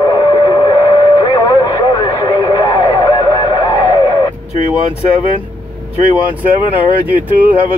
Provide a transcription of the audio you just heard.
317, stay tight. Bye, bye, bye. 317, 317, I heard you too. Have a